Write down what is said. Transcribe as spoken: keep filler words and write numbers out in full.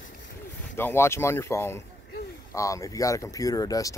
Don't watch them on your phone. Um, if you got a computer or desktop,